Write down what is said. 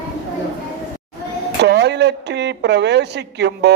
ടോയ്ലറ്റിൽ പ്രവേശിക്കുമ്പോൾ.